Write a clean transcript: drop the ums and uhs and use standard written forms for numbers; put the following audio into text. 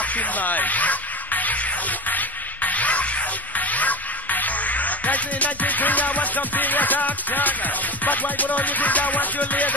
Fucking mic. 1993, I want some serious action. But why would all you think I want you later?